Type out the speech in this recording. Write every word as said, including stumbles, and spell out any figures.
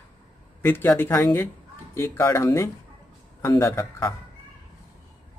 फिर क्या दिखाएंगे कि एक कार्ड हमने अंदर रखा।